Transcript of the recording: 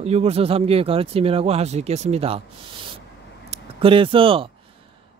유불선 삼교의 가르침이라고 할 수 있겠습니다. 그래서